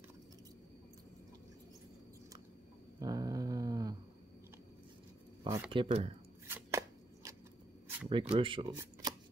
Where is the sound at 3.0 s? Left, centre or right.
Centre.